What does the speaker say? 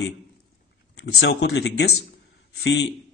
إيه؟ بتساوي كتلة الجسم في.